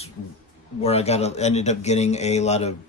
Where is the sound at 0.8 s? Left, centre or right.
Centre.